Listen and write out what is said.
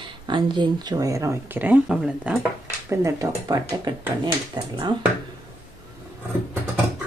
5 inch உயரம் வைக்கிறேன். அவ்வளோதான். இப்போ இந்த டாப் பார்ட்டை கட் பண்ணி எடுத்துடலாம்.